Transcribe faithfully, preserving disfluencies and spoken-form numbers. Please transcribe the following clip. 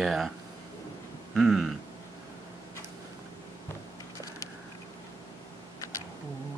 Yeah. Hmm.